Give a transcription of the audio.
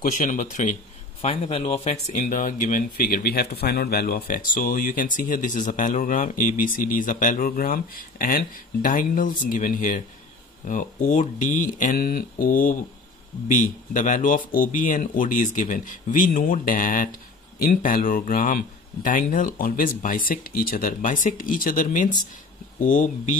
Question number 3. Find the value of x in the given figure. We have to find out value of x. So you can see here this is a parallelogram, ABCD is a parallelogram, and diagonals given here, OD and OB. The value of OB and OD is given. We know that in parallelogram diagonal always bisect each other. Bisect each other means OB